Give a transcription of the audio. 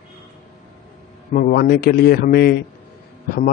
मंगवाने के लिए हमें हमारे।